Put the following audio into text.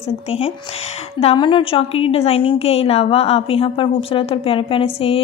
सकते हैं। दामन और चौकी की डिज़ाइनिंग के अलावा आप यहाँ पर खूबसूरत और प्यारे प्यारे से।